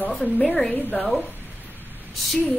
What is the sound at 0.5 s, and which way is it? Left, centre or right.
Speech, centre.